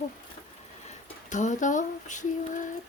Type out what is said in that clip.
덧없이.